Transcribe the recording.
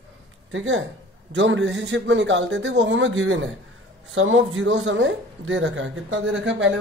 ठीक है, जो हम रिलेशनशिप में निकालते थे वो हमें गिवन है। Sum of zeros हमें दे रखा है, कितना दे रखा है पहले?